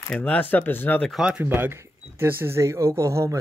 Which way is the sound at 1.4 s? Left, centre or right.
Right.